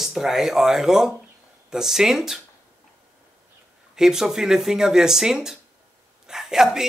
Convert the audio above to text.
3 Euro. Das sind, heb so viele Finger wie es sind. Ja, wie